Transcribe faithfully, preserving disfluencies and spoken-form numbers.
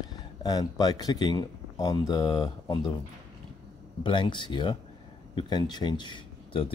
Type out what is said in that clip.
And by clicking on the on the blanks here, you can change the